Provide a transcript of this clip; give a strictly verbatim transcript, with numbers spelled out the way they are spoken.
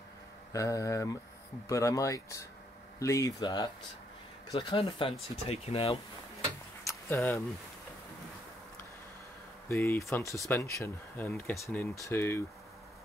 Um, but I might leave that because I kind of fancy taking out um, the front suspension and getting into.